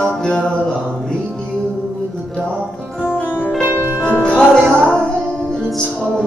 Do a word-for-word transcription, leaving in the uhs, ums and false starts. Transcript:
Girl, I'll meet you in the dark. And Carly, I tall.